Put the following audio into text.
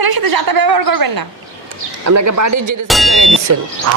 ছেলের সাথে যাতা ব্যবহার করবেন না। আপনাকে পার্টির যেতে জায়গায় দিচ্ছেন।